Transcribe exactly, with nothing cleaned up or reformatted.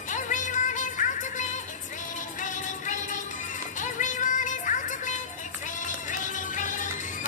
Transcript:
Everyone is out to play. It's raining, raining, raining. Everyone is out to play. It's raining, raining, raining.